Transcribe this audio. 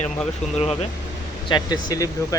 এরকমভাবে সুন্দরভাবে চারটে স্লিপ ঢোকায়।